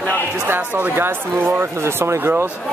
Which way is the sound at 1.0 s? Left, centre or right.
Right.